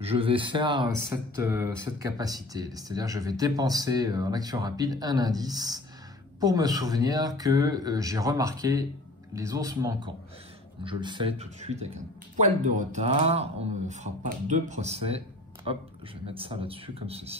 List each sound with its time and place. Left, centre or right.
0.0 s speech: centre